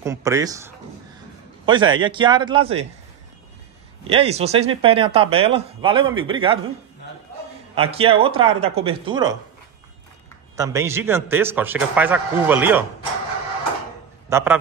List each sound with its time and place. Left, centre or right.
0.0 s speech: centre
4.1 s speech: centre
7.7 s speech: centre
10.5 s a man's voice: centre
14.3 s speech: centre